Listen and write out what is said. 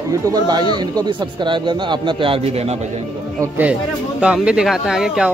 YouTuber भाई हैं, इनको भी सब्सक्राइब करना, अपना प्यार भी देना भैया इनको। ओके, तो हम भी दिखाते हैं आगे क्या।